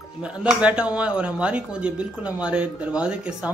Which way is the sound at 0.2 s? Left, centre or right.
Centre.